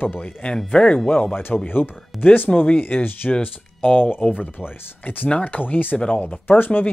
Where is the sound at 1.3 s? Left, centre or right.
Left.